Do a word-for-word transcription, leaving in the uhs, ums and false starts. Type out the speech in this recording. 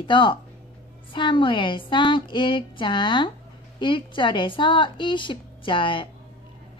사무엘상 일 장 일 절에서 이십 절.